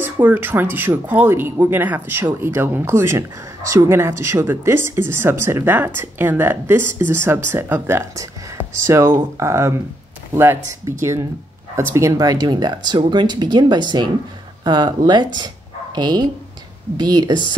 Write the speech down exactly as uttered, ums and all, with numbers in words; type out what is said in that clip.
We're trying to show equality, we're going to have to show a double inclusion. So we're going to have to show that this is a subset of that and that this is a subset of that. So um, let's begin, let's begin by doing that. So we're going to begin by saying uh, let A be a